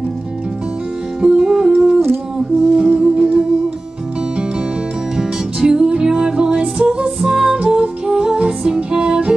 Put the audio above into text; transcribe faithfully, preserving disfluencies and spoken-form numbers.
Ooh. Tune your voice to the sound of chaos and carry.